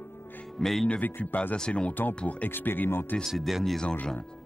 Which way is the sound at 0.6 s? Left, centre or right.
Centre.